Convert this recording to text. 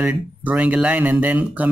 Drawing a line and then coming.